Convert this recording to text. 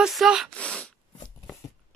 Så.